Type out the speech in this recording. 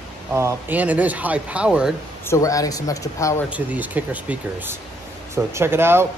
And it is high powered, so we're adding some extra power to these Kicker speakers. So check it out.